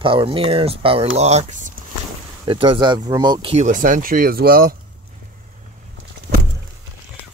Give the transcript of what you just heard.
Power mirrors, power locks. It does have remote keyless entry as well.